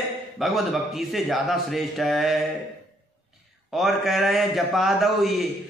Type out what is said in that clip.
भगवत भक्ति से ज्यादा श्रेष्ठ है। और कह रहे हैं जपादौ ये।